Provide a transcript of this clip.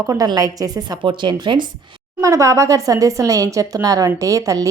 తప్పకుండా లైక్ చేసి సపోర్ట్ చేయండి ఫ్రెండ్స్. మన బాబాగారి సందేశంలో ఏం చెప్తున్నారు అంటే, తల్లి.